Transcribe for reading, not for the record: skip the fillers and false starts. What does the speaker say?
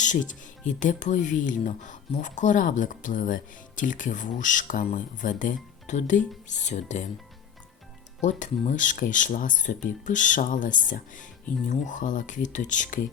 Іде повільно, мов кораблик пливе, тільки вушками веде туди-сюди. От мишка йшла собі, пишалася і нюхала квіточки.